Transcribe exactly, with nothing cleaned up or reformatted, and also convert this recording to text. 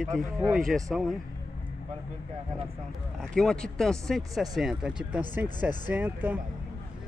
Tem full injeção, né? Aqui uma Titan cento e sessenta, a Titan cento e sessenta.